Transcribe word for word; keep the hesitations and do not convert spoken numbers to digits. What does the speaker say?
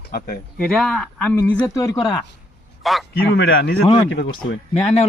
হাতে? এটা আমি নিজে তৈরি করা। কি রুম এটা? নিজে শুনুন। কিভাবে করছো? মেয়ানে।